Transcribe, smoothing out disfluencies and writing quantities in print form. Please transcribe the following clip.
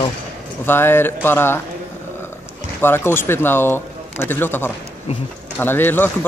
Og það er bara góð spyrna og þetta er fljótt að fara. Þannig að við hlökkum bara.